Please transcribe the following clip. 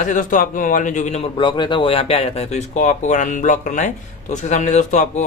ऐसे दोस्तों आपके मोबाइल में जो भी नंबर ब्लॉक रहता है वो यहाँ पे आ जाता है। तो इसको आपको अनब्लॉक करना है तो उसके सामने दोस्तों आपको